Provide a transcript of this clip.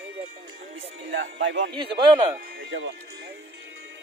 বিসমিল্লাহ। ভাই বোন কি হইছে বয়ো না? এই যেমন।